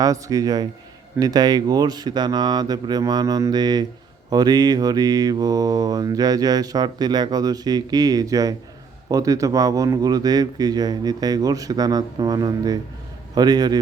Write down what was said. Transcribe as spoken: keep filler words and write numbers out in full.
কি জয়। নিতাই গৌর সীতানাথ প্রেমানন্দে হরি হরি বল। জয় জয় ষটতিলা একাদশী কি জয়। পতিত পাবন গুরুদেব কি জয়। নিতাই গৌর সীতানাথ প্রেমানন্দে হরি হরি।